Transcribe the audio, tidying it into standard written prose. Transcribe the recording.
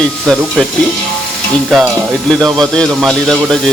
ఇస్తారు పెట్టి. ఇంకా ఇడ్లీ రవ్వతో ఏదో మలీదా కూడా.